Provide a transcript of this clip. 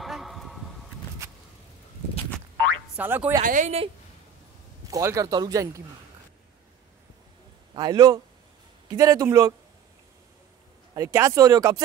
साला कोई आया ही नहीं। कॉल करता, रुक जा इनकी। हेलो, किधर है तुम लोग? अरे क्या सो रहे हो, कब से?